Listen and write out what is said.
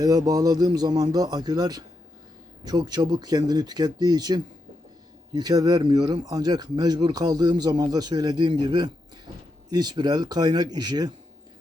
Eve bağladığım zaman da aküler çok çabuk kendini tükettiği için yüke vermiyorum. Ancak mecbur kaldığım zaman da söylediğim gibi ispiral kaynak işi.